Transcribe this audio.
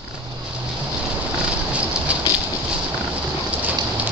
(no speech)